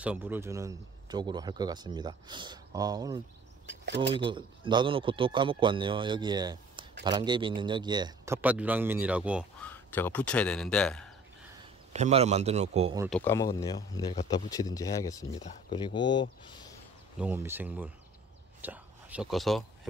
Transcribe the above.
물을 주는 쪽으로 할 것 같습니다. 오늘 또 이거 놔둬놓고 또 까먹고 왔네요. 여기에 바람개비 있는 여기에 텃밭 유랑민이라고 제가 붙여야 되는데 팻말을 만들어 놓고 오늘 또 까먹었네요. 내일 갖다 붙이든지 해야겠습니다. 그리고 농업 미생물, 자, 섞어서.